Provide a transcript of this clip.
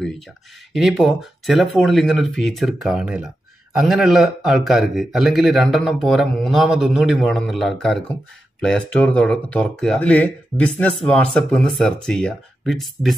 ഉപയോഗിക്കാം. ഇനിയിപ്പോൾ ചില ഫോണിൽ ഇങ്ങനെ ഒരു ഫീച്ചർ കാണില്ല. അങ്ങനെയുള്ള ആൾക്കാർക്ക്, അല്ലെങ്കിൽ രണ്ടെണ്ണം പോരാ മൂന്നാമതൊന്നുകൂടി വേണമെന്നുള്ള ആൾക്കാർക്കും പ്ലേ സ്റ്റോർ തുറക്കുക, അതിൽ ബിസിനസ് വാട്സപ്പ് എന്ന് സെർച്ച് ചെയ്യുക.